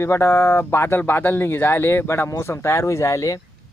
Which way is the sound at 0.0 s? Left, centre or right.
Left.